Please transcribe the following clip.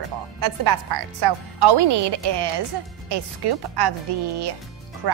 That's the best part. So all we need is a scoop of the